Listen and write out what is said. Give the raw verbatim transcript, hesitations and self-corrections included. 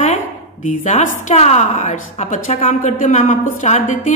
है? These are stars. आप अच्छा काम करते हो, मैम आपको स्टार देते हैं।